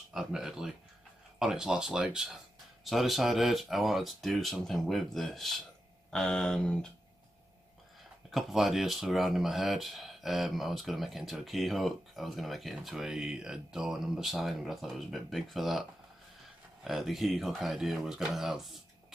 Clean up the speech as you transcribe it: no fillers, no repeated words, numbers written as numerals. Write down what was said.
Admittedly on its last legs. So I decided I wanted to do something with this, and a couple of ideas flew around in my head. I was going to make it into a keyhook, I was going to make it into a door number sign, but I thought it was a bit big for that. The keyhook idea was going to have